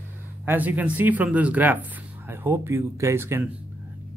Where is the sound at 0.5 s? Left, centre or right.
Right.